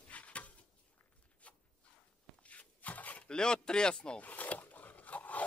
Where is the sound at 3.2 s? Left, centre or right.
Centre.